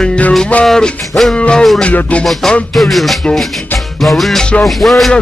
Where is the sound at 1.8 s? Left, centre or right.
Left.